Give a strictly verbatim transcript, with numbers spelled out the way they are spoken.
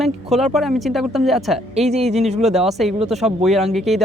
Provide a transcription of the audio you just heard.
খোলার পরে আমি চিন্তা করতাম যে আচ্ছা, এই যে এই জিনিসগুলো দেওয়া আছে, এগুলো তো সব বইয়ের আঙ্গিকেই।